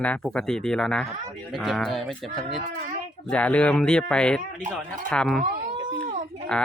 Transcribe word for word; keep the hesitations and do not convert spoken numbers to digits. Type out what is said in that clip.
นะ ปกติดีแล้วนะ ครับผมไม่เจ็บเลยไม่เจ็บสักนิด อย่าลืมรีบไปทำ อ่า